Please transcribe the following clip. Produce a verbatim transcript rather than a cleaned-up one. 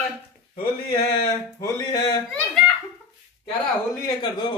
होली है, होली है, क्या रहा होली है कर दो।